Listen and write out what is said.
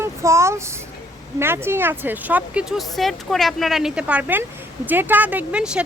False matching আছে, সব কিছু সেট করে আপনারা নিতে পারবেন। যেটা দেখবেন।